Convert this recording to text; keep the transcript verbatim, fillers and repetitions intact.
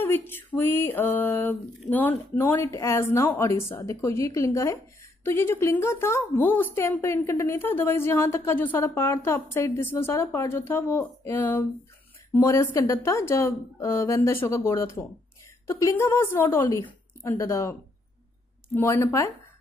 Which we known known it as now Odisha. देखो ये कलिंगा है, तो ये जो कलिंगा था वो उस टाइम पर इनके अंडर नहीं था, अदरवाइज यहाँ तक का जो सारा पार्ट था, upside this one सारा पार्ट जो था वो मौर्यंस के अंडर था जब when the Ashoka got the throne. तो Kalinga was not only under the Mauryan Empire.